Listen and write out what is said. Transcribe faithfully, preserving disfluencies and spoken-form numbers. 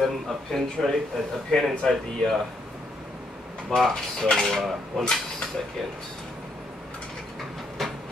Them a pin tray, a, a pin inside the uh, box. So uh, one second.